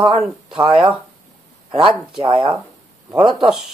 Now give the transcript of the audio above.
অর্থায় রাজ্যায় ভরতস্য।